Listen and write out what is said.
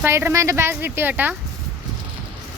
സ്പൈഡർമാന്റെ bag കിട്ടിയോ ഏട്ടാ?